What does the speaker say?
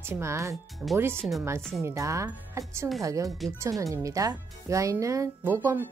지만 머릿수는 많습니다. 하층 가격 6,000원입니다. 이 아이는 모건.